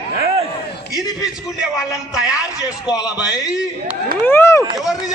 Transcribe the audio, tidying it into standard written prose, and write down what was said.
వినిపించుకునే వాళ్ళని తయారు చేసుకోవాలా భయ్. ఎవరిని?